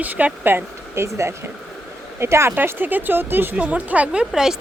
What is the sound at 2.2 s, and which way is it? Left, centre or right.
Speech, right.